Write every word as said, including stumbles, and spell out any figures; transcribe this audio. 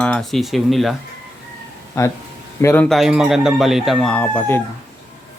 Sisiw nila. At meron tayong magandang balita, mga kapatid.